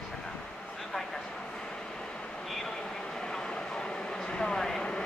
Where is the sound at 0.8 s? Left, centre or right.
Centre.